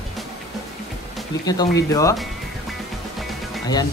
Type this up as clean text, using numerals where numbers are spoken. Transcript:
Click nyo tong withdraw. Ayan.